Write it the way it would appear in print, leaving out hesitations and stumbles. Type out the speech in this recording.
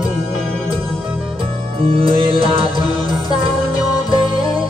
Người là vì sao nhỏ bé.